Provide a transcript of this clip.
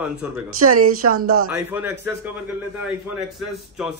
500 रुपए का। चलिए शानदार। IPhone XS cover कर लेते हैं। IPhone XS 64।